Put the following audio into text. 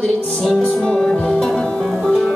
That it seems morbid.